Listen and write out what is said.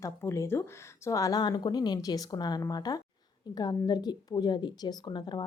తప్పు లేదు. సో అలా అనుకుని నేను చేసుకున్నాను అనమాట. ఇంకా అందరికీ పూజ అది చేసుకున్న తర్వాత.